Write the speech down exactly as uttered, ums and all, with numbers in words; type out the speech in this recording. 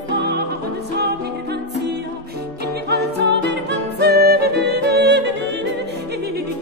Falsa mercanzia, e falsa mercanzia.